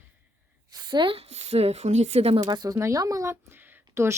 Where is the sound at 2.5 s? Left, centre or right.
Right.